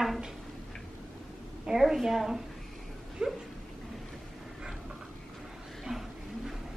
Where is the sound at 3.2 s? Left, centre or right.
Centre.